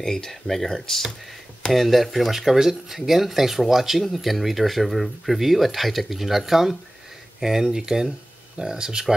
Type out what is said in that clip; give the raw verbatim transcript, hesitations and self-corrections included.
Eight megahertz. And that pretty much covers it. Again, thanks for watching. You can read the rest of the review at high tech legion dot com, and you can uh, subscribe.